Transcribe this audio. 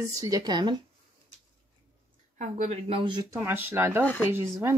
السلده كامل. ها هو بعد ما وجدته مع الشلاضه كيجي زوين.